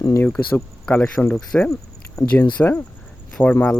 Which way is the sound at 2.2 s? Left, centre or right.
Left.